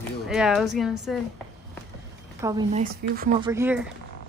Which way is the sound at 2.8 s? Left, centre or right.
Right.